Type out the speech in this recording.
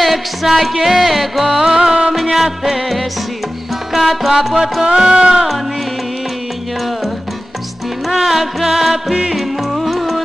Έφτιαξα κι εγώ μια θέση κάτω από τον ήλιο, στην αγάπη μου.